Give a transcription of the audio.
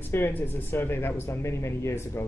Experience is a survey that was done many, many years ago.